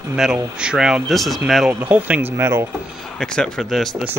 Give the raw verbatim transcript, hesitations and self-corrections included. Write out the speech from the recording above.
metal shroud. This is metal. The whole thing's metal except for this. This